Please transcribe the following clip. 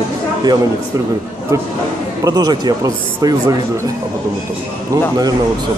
Я на них смотрю, говорю, продолжайте, я просто стою, завидую. А потом это, ну, наверное, вот все.